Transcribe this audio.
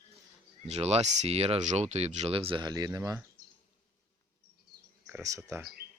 Бджола сіра, жовтої бджоли взагалі нема. Красота.